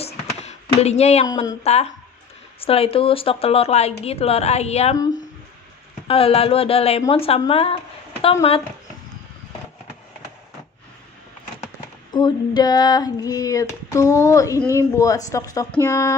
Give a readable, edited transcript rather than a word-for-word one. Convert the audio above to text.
Belinya yang mentah. Setelah itu stok telur lagi, telur ayam, lalu ada lemon sama tomat. Udah gitu, ini buat stok-stoknya.